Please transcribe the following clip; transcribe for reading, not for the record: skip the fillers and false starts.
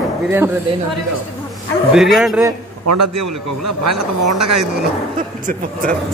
ବିରିୟାନୀରେ ଦେଇନାହାନ୍ତି ତ? ବିରିୟାନୀରେ ଅଣ୍ଡା ଦିଅ ବୋଲି କହୁ ନା ଭାଇନା, ତମ ଅଣ୍ଡା ଖାଇ ଦଉନ।